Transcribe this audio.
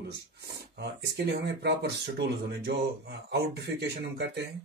इसके लिए हमें प्रॉपर स्टूल्स होने, जो आउट डिफिकेशन हम करते हैं।